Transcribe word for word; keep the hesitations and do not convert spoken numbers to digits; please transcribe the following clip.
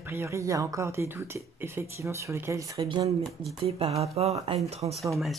A priori, il y a encore des doutes effectivement sur lesquels il serait bien de méditer par rapport à une transformation.